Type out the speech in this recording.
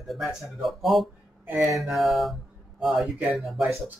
themadcenter.com, and you can buy subscription.